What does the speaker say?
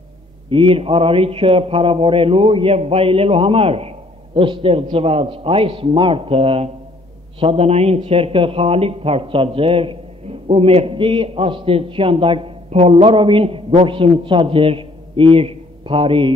Իր Արարիչը փառաւորելու եւ վայելելու համար ստեղծուած այս մարդը սատանային ձեռքը խաղալիք դարձած էր ու մեղքի ազդեցութեան տակ բոլորովին կորսնցուցած էր իր բարի։